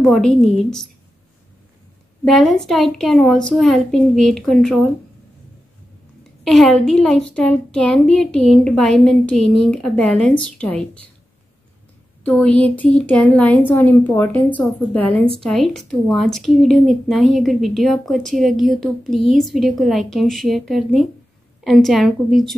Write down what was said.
Body needs. Balanced diet can also help in weight control. A healthy lifestyle can be attained by maintaining a balanced diet. तो ये थी 10 lines on importance of a balanced diet. तो आज की video में इतना ही। अगर video आपको अच्छी लगी हो तो प्लीज़ वीडियो को like and share कर दें एंड चैनल को भी।